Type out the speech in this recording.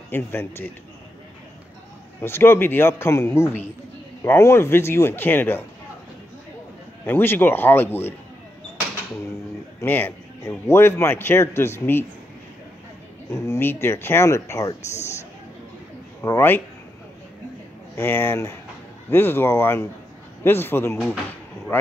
invented. It's going to be the upcoming movie. But I want to visit you in Canada. And we should go to Hollywood. Man, and what if my characters meet their counterparts? Right? And this is for the movie, right?